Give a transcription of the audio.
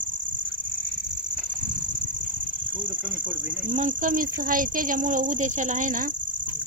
थोडं कमी पडतंय नाही. मग कमीच आहे, त्याच्यामुळं उद्याच्याला आहे ना.